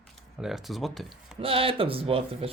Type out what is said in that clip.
Ale ja chcę złoty. No i tam złoty, weź.